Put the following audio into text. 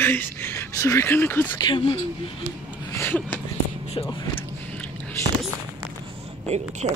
Guys, so we're gonna go to the camera. So, it's just, here you go, camera.